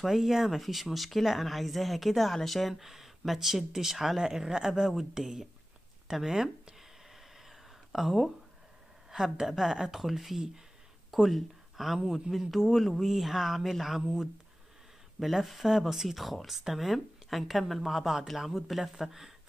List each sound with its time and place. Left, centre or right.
0.1 s speech: centre
2.7 s speech: centre
6.0 s a sound: centre
9.1 s a woman's voice: centre
15.1 s speech: centre